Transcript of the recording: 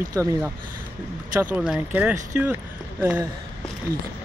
Tudom én, a csatornán keresztül, így.